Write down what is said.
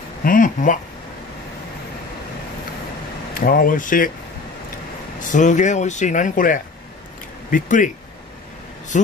うん、うまっ。あー、美味しい。すげえ美味しい。何これ。びっくり。す。